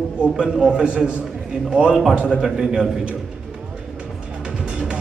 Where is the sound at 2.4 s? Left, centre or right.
Centre.